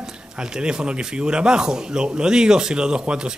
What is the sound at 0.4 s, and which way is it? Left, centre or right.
A man's voice, centre.